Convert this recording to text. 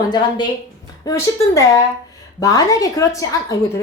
먼저 간대. 이거 쉽던데. 만약에 그렇지 않, 아이고.